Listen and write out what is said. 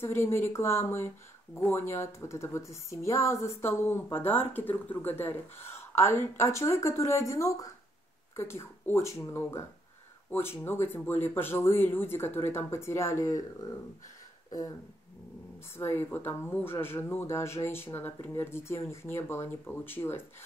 Все время рекламы гонят, вот это вот семья за столом, подарки друг другу дарят. А человек, который одинок, каких очень много, тем более пожилые люди, которые там потеряли своего там мужа, жену, да, женщина, например, детей у них не было, не получилось.